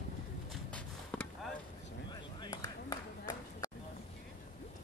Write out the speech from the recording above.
Sorry?